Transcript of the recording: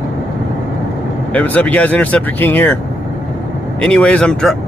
Hey, what's up, you guys? Interceptor King here. Anyways, I'm